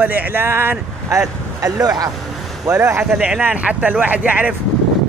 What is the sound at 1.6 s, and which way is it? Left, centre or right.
Speech, right.